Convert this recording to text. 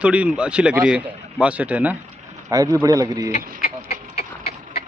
थोड़ी अच्छी लग रही है, 62 है ना, हाइट भी बढ़िया लग रही है।